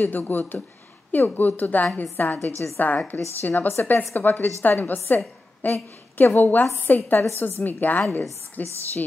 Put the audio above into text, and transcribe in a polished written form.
Do Guto. E o Guto dá risada e diz: "Ah, Cristina, você pensa que eu vou acreditar em você? Hein? Que eu vou aceitar as suas migalhas, Cristina?"